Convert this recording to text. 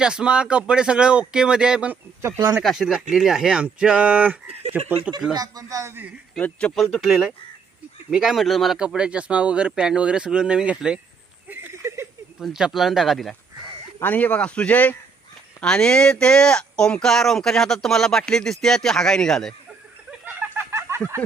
चष्मा, कपडे सगळे ओके मध्ये आहे, पण चप्पलाने काशीत घातलेली आहे आमच्या. चप्पल तुटलं, चप्पल तुटलेलं आहे. मी काय म्हटलं, मला कपडे, चष्मा वगैरे, पॅन्ट वगैरे सगळं नवीन घेतलंय, पण चप्पलाने दगा दिला. आणि हे बघा सुजय आणि ते ओमकार. ओमकारच्या हातात तुम्हाला बाटली दिसते, ते हागाय निघालंय.